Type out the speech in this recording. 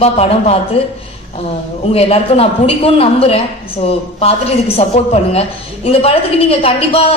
படம் பார்த்து உங்க எல்லாருக்கும் நான் பிடிக்கும்னு நம்புறேன். ஸோ பார்த்துட்டு இதுக்கு சப்போர்ட் பண்ணுங்க. இந்த படத்துக்கு நீங்க கண்டிப்பா.